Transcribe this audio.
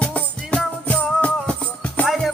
বুঝিলাম যখন।